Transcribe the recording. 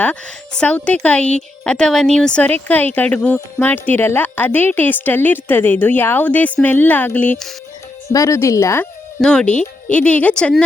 ಸೌತೆಕಾಯಿ ಅಥವಾ ನೀವು ಸೊರೆಕಾಯಿ ಕಡುಬು ಮಾಡ್ತೀರಲ್ಲ, ಅದೇ ಟೇಸ್ಟಲ್ಲಿ ಇರ್ತದೆ ಇದು. ಯಾವುದೇ ಸ್ಮೆಲ್ ಆಗಲಿ ಬರುವುದಿಲ್ಲ. ನೋಡಿ, ಇದೀಗ ಚೆನ್ನಾಗಿ.